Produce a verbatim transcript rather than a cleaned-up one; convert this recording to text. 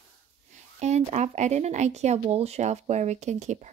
And I've added an IKEA wall shelf where we can keep